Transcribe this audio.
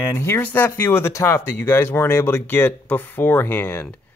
And here's that view of the top that you guys weren't able to get beforehand.